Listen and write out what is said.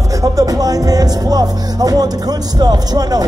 Of the blind man's bluff. I want the good stuff, trying to.